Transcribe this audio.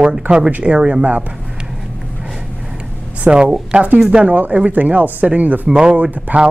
Coverage area map. So after you've done everything else, setting the mode, the power,